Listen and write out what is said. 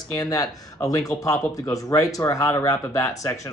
Scan that, a link will pop up that goes right to our how to wrap a bat section.